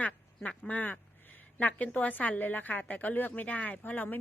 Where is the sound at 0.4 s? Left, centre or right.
Left.